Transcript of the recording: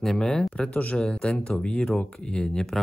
Pretože tento výrok je nepravdivý.